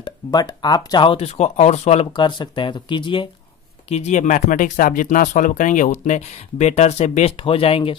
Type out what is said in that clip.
But आप चाहो तो इसको और सॉल्व कर सकते हैं, तो कीजिए कीजिए। मैथमेटिक्स आप जितना सॉल्व करेंगे उतने बेटर से बेस्ट हो जाएंगे।